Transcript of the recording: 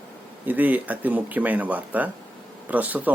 ఇది అతి ముఖ్యమైన వార్త. ప్రస్తుతం.